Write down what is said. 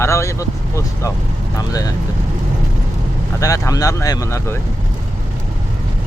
12 वाजेपर्यंत पोचतो, थांबलोय नाही तर. आता काय थांबणार नाही म्हणा.